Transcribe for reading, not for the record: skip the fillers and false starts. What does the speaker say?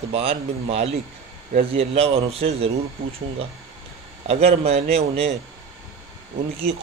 इतबान बिन मालिक रज़ी अल्लाह अन्हु से ज़रूर पूछूंगा। अगर मैंने उन्हें उनकी।